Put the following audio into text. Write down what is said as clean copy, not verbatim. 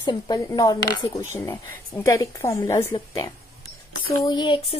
Simple normal से question है, direct formulas लगते हैं। सो ये।